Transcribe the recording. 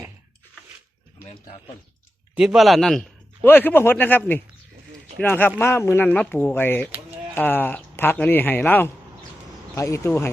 แม่นจากคน ติดบ่ล่ะนั่นโอ้ยคือบ่หดนะครับนี่ พี่น้องครับมามื้อนั้นมาปลูกไอ้ ผักอันนี้ให้เรา ผักอีตู้ให้